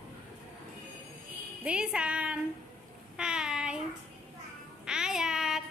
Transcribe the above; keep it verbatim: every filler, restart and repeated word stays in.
Disan, high, আয়াত।